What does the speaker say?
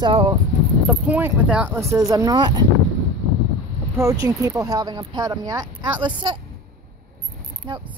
So the point with Atlas is I'm not approaching people having them pet them yet. Atlas, sit. Nope.